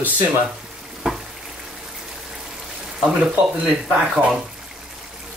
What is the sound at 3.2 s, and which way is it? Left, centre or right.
Speech, centre.